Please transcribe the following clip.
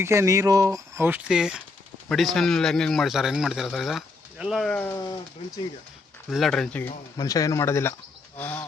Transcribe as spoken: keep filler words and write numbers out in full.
ಇದಕ್ಕೆ ನೀರು, ಔಷಧಿ, ಮೆಡಿಸಿನ್ ಹೆಂಗೆ ಹೆಂಗೆ ಮಾಡಿ ಸರ್, ಹೆಂಗೆ ಮಾಡ್ತೀರಾ ಸರ್ ಇದು? ಎಲ್ಲ ಡ್ರೆಂಚಿಂಗ್. ಎಲ್ಲ ಡ್ರೆಂಚಿಂಗ್, ಮನುಷ್ಯ ಏನು ಮಾಡೋದಿಲ್ಲ.